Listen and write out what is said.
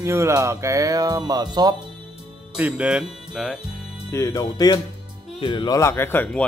Như là cái mà shop tìm đến đấy, thì đầu tiên thì nó là cái khởi nguồn.